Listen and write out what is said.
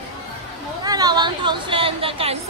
那老王同学，你的感受？